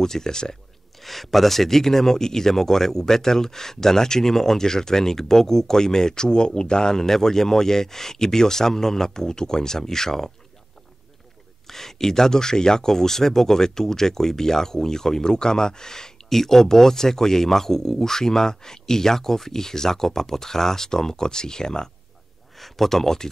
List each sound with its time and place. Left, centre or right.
0.0 s speech: centre
1.0 s speech: centre
11.6 s speech: centre
22.6 s speech: centre